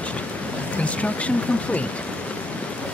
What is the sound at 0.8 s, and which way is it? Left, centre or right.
Speech, left.